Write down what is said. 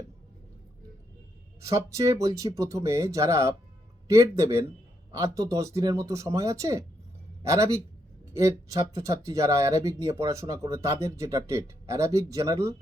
সবচেয়ে বলছি প্রথমে যারা টেট দেবেন, আর তো 10 দিনের মতো সময় আছে। অ্যারাবিক এর ছাত্রছাত্রী যারা অ্যারাবিক নিয়ে পড়াশোনা করে তাদের যেটা TET, Arabic general.